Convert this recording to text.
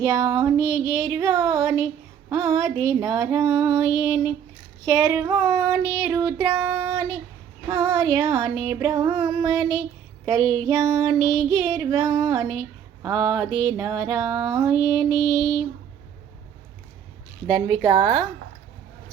Kalyani గిర్వాణి Adi Narayani sherwani Rudrani ఆర్యాణి Brahmani Kalyani గిర్వాణి Adi Narayani. Dhanvika.